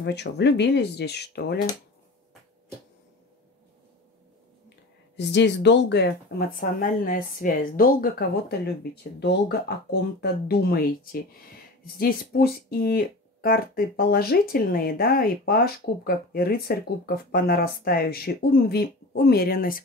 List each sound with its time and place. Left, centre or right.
0.0 s speech: left
5.1 s speech: left